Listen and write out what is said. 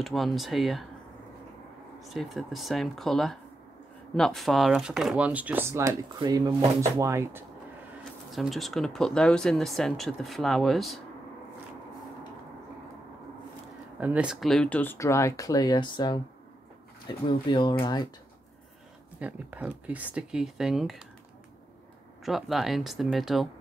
Ones here. See if they're the same colour. Not far off. I think one's just slightly cream and one's white. So I'm just going to put those in the centre of the flowers. And this glue does dry clear, so it will be all right. Get my pokey sticky thing. Drop that into the middle.